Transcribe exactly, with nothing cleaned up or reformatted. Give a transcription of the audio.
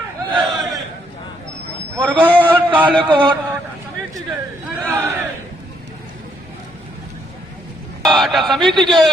ಮುರುಗೋಡ್ ತಾಲೂಕು ಹೋರಾಟ ಸಮಿತಿಗೆ.